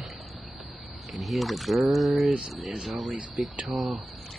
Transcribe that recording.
You can hear the birds, and there's always big tall